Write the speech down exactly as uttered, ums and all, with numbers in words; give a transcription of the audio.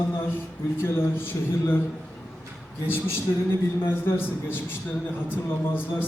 İnsanlar, ülkeler, şehirler geçmişlerini bilmezlerse, geçmişlerini hatırlamazlarsa.